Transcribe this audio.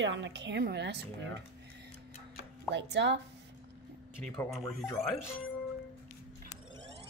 On the camera, that's weird. Lights off. Can you put one where he drives?